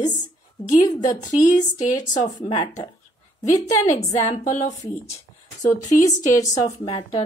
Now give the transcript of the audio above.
Give the three states of matter with an example of each. So three states of matter.